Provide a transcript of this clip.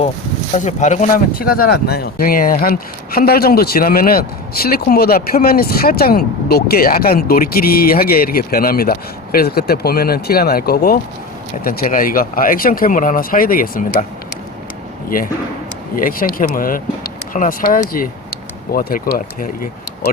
사실 바르고 나면 티가 잘 안 나요. 나중에 한 달 정도 지나면은 실리콘보다 표면이 살짝 높게 약간 노리끼리하게 이렇게 변합니다. 그래서 그때 보면은 티가 날 거고, 일단 제가 이거 액션 캠을 하나 사야 되겠습니다. 이게 이 액션 캠을 하나 사야지 뭐가 될 것 같아요. 이게.